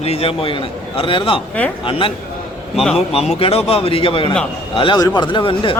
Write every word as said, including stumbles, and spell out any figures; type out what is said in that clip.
അഭിനയിക്കാൻ പോയേക്കണേ, അറിഞ്ഞായിരുന്നോ? അണ്ണൻ മമ്മൂ മമ്മൂക്കയുടെ ഒപ്പം അഭിനയിക്കാൻ പോയേക്കണേ. അല്ല, ഒരു പടത്തിലെ ഉണ്ട്.